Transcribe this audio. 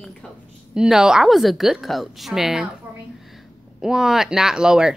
Coach. No, I was a good coach, man. Count 'em out for me. One, not lower.